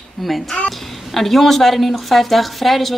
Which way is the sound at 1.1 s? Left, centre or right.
Centre.